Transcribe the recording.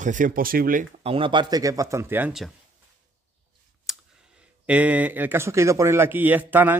Sujeción posible a una parte que es bastante ancha. El caso es que he ido a ponerla aquí y es tan